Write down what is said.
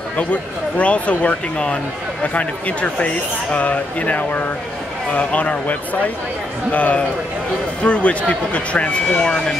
But we're also working on a kind of interface on our website through which people could transform and